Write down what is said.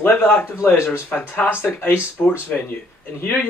Live Active Leisure's fantastic ice sports venue, and here you